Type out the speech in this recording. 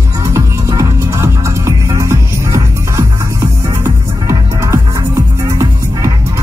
(no speech)